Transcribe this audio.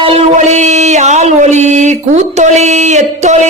ஒளி யாழ் ஒளி கூத்தொளி எத்தொளி.